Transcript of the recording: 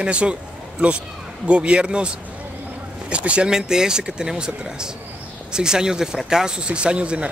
En eso los gobiernos, especialmente ese que tenemos atrás. 6 años de fracaso, 6 años de